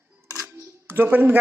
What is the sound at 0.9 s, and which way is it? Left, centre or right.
Speech, right.